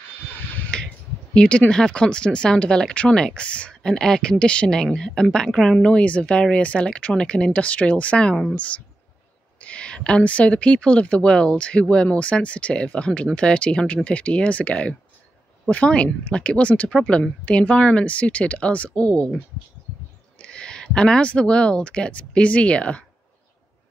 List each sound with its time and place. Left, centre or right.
0.7 s finger snapping: centre
1.3 s speech: centre
3.8 s speech: centre
5.9 s speech: left
9.6 s speech: left
20.3 s speech: centre